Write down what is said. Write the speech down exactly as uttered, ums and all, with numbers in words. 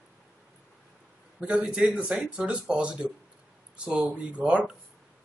Because we change the sign, so it is positive. So we got.